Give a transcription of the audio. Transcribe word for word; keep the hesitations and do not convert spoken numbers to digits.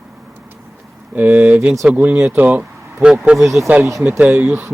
Yy, więc ogólnie to po, powyrzucaliśmy te już.